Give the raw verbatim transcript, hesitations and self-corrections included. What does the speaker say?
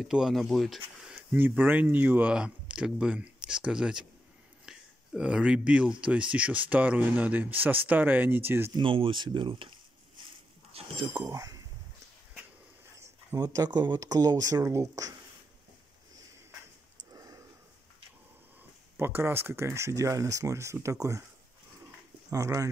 То она будет не brand new, а, как бы сказать, rebuild, то есть еще старую надо им. Со старой они тебе новую соберут. Типа такого. Вот такой вот closer look. Покраска, конечно, идеально смотрится. Вот такой оранжевый.